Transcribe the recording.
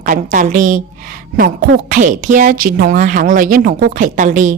qeev tas li, hnoov qhuj qhem thiab tsis hnoov heev los yeej hnoov qhuj qhem tas li.